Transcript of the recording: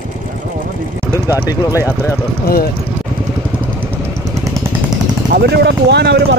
കാട്ടിക്കൂടെയുള്ള യാത്രയാട്ടോ. അവരുടെ കൂടെ പോകാൻ അവർ.